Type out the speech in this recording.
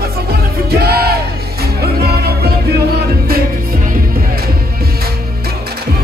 I wanna forget. And I broke your heart and think it's how you.